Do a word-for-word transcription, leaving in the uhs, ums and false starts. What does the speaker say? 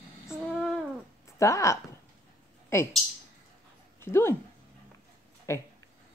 Stop. Hey. What you doing? Hey.